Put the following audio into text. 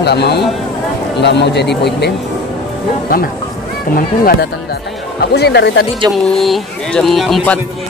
Nggak mau jadi boyband. Lama. Temanku nggak datang-datang. Aku sih dari tadi jam 4.